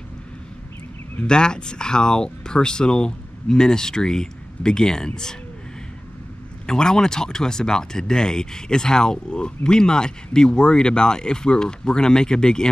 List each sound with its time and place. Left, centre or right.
1.2 s speech: left
6.6 s speech: centre